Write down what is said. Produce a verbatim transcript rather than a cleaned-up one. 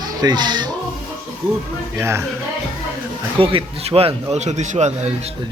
Taste. Good. Yeah. I cook it this one. Also this one. I.